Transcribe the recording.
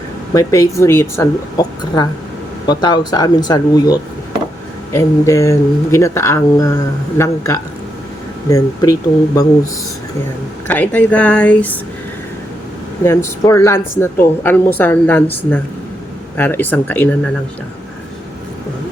My favorite, sa okra. O tawag sa amin saluyot. And then, ginataang langka. Then, pritong bangus. Ayan. Kain tayo, guys. Then, for lunch na to. Almusal lunch na. Para isang kainan na lang siya.